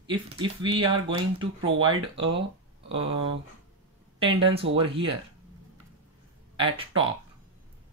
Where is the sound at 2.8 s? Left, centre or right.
Centre.